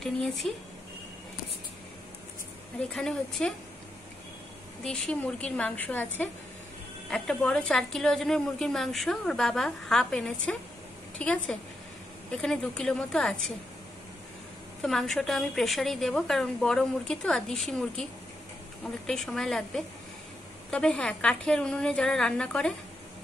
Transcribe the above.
নিয়েছি। আর এখানে হচ্ছে দেশি মুরগির মাংস আছে, একটা বড় 4 কিলো ওজনের মুরগির মাংস, ওর বাবা হাফ এনেছে, ঠিক আছে। এখানে 2 কিলো মতো আছে। তো মাংসটা আমি প্রেশারেই দেবো, কারণ বড় মুরগি তো আর দেশি মুরগি অনেকটাই সময় লাগবে। তবে হ্যাঁ, কাঠের উনুনে যারা রান্না করে।